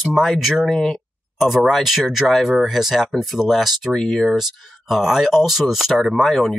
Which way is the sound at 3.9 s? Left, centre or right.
Centre.